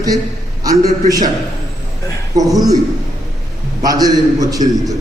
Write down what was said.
Under pressure কখনোই বাজারের উপর ছেড়ে দিতে।